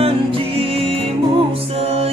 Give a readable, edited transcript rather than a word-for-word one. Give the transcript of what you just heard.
Janjimu.